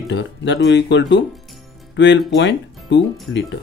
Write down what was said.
That will equal to 12.2 liter.